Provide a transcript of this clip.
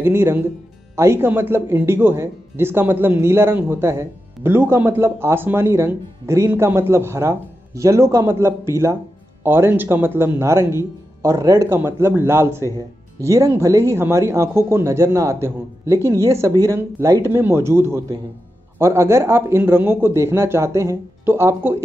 बैंगनी रंग, आई का मतलब इंडिगो है जिसका मतलब नीला रंग होता है, ब्लू का मतलब आसमानी रंग, ग्रीन का मतलब हरा, येलो का मतलब पीला, ऑरेंज का मतलब नारंगी और रेड का मतलब लाल से है। ये रंग भले ही हमारी आंखों को नजर ना आते हों, लेकिन ये सभी रंग लाइट में मौजूद होते हैं और अगर आप इन रंगों को देखना चाहते हैं तो आपको।